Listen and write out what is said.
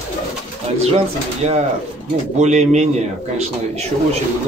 Андижанцами я, ну, более-менее, конечно, еще очень